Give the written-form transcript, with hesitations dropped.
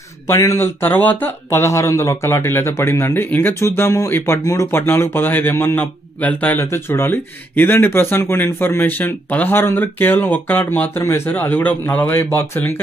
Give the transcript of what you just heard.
1200 తర్వాత 1600 ఒక్క లాటీలు అయితే పడిందండి. ఇంకా చూద్దాము ఈ 13, 14, 15 ఏమన్నా వెళ్తాయో అయితే చూడాలి. ఇదండి ప్రస్తుతానికి కొన్ని ఇన్ఫర్మేషన్. 1600 కేవలం ఒక్క లాట్ మాత్రమే వేశారు, అది కూడా 40 బాక్సులు ఇంకా.